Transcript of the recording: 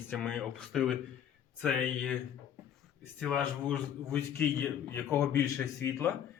Ми опустили цей стілаж вузький, якого більше світла.